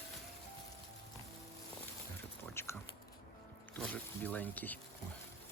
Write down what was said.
Грибочка. Тоже біленький. Ой.